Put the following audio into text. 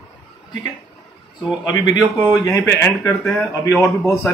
ठीक है। सो अभी वीडियो को यहीं पे एंड करते हैं। अभी और भी बहुत सारे।